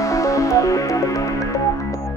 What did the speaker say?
(no speech)